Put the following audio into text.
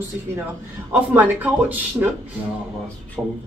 Musste ich wieder auf meine Couch, ne? Ja, aber es ist schon.